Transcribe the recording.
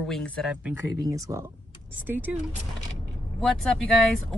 Wings that I've been craving as well. Stay tuned. What's up, you guys?